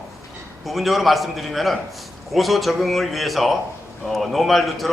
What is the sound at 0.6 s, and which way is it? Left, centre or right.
A man's voice, centre.